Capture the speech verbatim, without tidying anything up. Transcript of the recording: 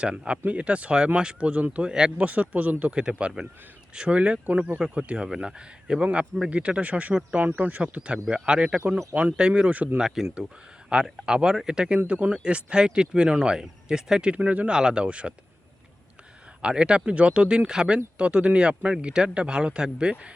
চান, আপনি এটা ছয় মাস পর্যন্ত, এক বছর পর্যন্ত খেতে পারবেন, শরীরে কোনো প্রকার ক্ষতি হবে না এবং আপনার গিটারটা সবসময় টন টন শক্ত থাকবে। আর এটা কোনো অন টাইমের ওষুধ না কিন্তু, আর আবার এটা কিন্তু কোনো স্থায়ী ট্রিটমেন্টও নয়, স্থায়ী ট্রিটমেন্টের জন্য আলাদা ঔষধ। আর এটা আপনি যতদিন খাবেন ততদিনই আপনার গিটারটা ভালো থাকবে।